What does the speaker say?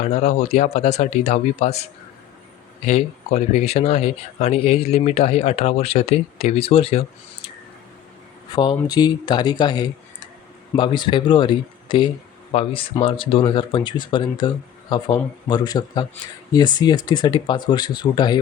पाहणार आहोत. या पदासाठी 10वी पास हे क्वालिफिकेशन आहे आणि एज लिमिट आहे 18 वर्ष ते 23 वर्ष. फॉर्मची तारीख आहे 22 फेब्रुवारी ते 22 मार्च 2025पर्यंत हा फॉर्म भरू शकता. SC STसाठी 5 वर्ष सूट आहे.